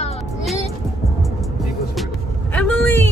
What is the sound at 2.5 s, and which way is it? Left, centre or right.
Vehicle, centre.